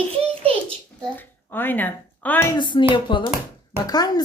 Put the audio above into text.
Şekil de çıktı. Aynen. Aynısını yapalım. Bakar mısın?